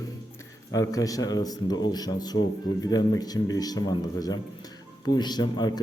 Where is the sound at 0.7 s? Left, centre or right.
Centre.